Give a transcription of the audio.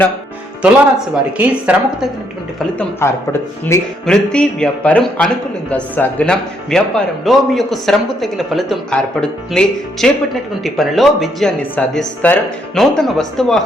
తులారాశి వారికి శ్రమకు తగినటువంటి ఫలితం ఏర్పడుతుంది. వృత్తి వ్యాపారం అనుకూలంగా సాగున. వ్యాపారంలో మీ యొక్క శ్రమకు తగిన ఫలితం ఏర్పడుతుంది. చేపట్టినటువంటి పనిలో విజయాన్ని సాధిస్తారు. నూతన వస్తువాహ